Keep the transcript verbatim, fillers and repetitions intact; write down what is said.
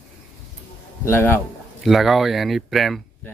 लगाव। लगाव यानी प्रेम।